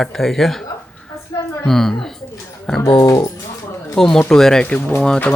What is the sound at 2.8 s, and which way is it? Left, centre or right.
Speech, left.